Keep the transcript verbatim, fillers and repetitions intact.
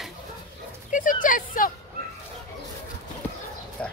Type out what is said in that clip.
Che è successo?